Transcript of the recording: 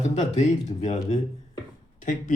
Farkında değildim yani. Tek bir